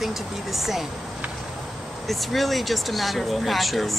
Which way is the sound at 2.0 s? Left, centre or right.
Centre.